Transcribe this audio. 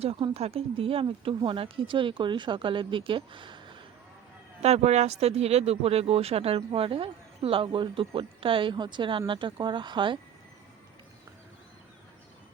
যখন থাকে দিয়ে আমি একটু ভোনা খিচুড়ি করি সকালের দিকে। তারপরে আস্তে ধীরে দুপুরে গোশ আনার পরে পোলাও গোশ দুপুরটাই হচ্ছে রান্নাটা করা হয়।